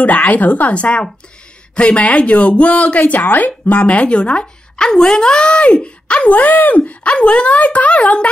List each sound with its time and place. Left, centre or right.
0.0 s speech: left
6.8 s speech: left